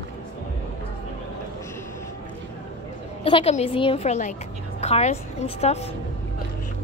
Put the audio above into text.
It's like a museum for like cars and stuff.